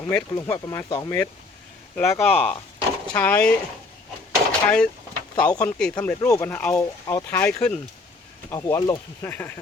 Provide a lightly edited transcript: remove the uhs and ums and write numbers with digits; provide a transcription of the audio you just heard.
เมตรคุณลุงว่าประมาณ 2 เมตร แล้วก็ใช้ เสาคอนกรีตสำเร็จรูปนะเอาท้ายขึ้น เอาหัวลง